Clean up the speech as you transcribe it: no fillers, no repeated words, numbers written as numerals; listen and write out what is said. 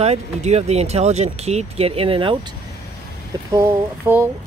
You do have the intelligent key to get in and out. The full